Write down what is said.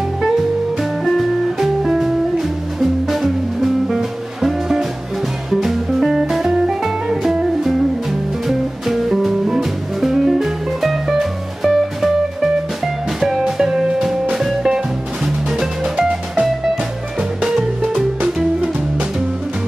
(no speech)